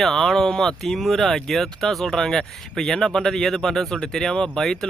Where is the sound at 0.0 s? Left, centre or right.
Centre.